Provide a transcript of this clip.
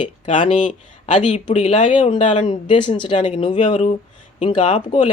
కానీ అది ఇప్పుడు ఇలాగే ఉండాలని నిర్దేశించడానికి నువ్వెవరు? ఇంక ఆపుకోలేక.